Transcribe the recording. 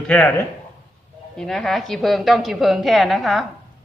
แท้เด้ นี่นะคะขี้เพิงต้องขี้เพิงแท้นะคะ